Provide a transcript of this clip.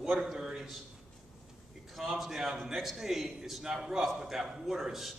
Water dirties, it calms down. The next day, it's not rough, but that water is